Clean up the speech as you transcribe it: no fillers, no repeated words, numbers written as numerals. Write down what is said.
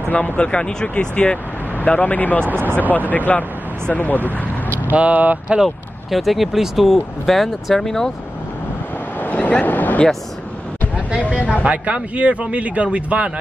N-am încălcat nicio chestie, dar oamenii mi-au spus că se poate de clar să nu mă duc. Hello, can you take me please to Van Terminal? Iligan? Yes. I come here from Iligan with van.